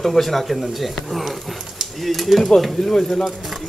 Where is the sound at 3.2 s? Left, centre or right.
Centre.